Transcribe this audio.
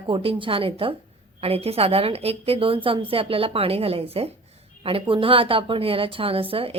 Coating छान येतं. आणि इथे साधारण 1 ते 2 चमचे आपल्याला पाणी घालायचं आहे. आणि पुन्हा आता आपण ह्याला छान असं.